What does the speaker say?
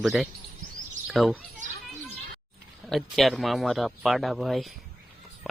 બધાય ઘઉં. અત્યારમાં અમારા પાડાભાઈ.